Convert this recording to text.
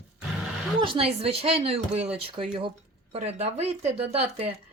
Можна і звичайною вилочкою його передавити, додати.